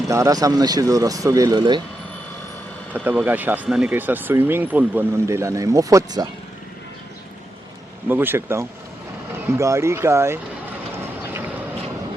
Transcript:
दारासामनाशी जो रस्तो गेलेलो आहे, आता बघा, शासनाने कैसा स्विमिंग पूल बनवून दिला नाही मोफतचा. बघू शकता हो. गाडी काय.